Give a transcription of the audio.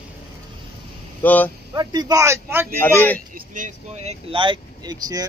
तो अभी इसलिए इसको एक लाइक, एक शेयर।